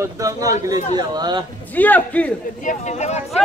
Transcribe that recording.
Давно глядела, а? Девки!